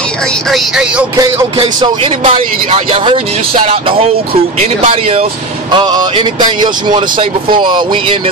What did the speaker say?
Hey, okay. So anybody, I heard you just shout out the whole crew. Anybody else? Anything else you want to say before we end this?